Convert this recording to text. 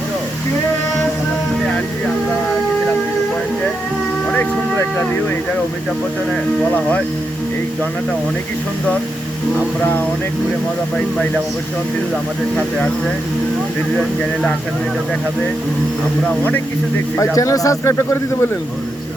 তো আসছি, আমরা গেছিলাম জিরো পয়েন্টে। অনেক সুন্দর একটা ভিউ। এই জায়গায় অমিতাভ বচ্চনের বলা হয়। এই ঝর্ণাটা অনেকই সুন্দর। আমরা অনেক ঘুরে মজা পাইলাম। অবশ্য ফিরোজ আমাদের সাথে আছে। ফিরোজের চ্যানেলে আশা করি এটা দেখাবে। আমরা অনেক কিছু দেখছি। ভাই, চ্যানেল সাবস্ক্রাইবটা করে দিতে বলেন।